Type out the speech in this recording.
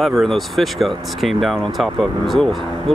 Lever, and those fish guts came down on top of him. It was a little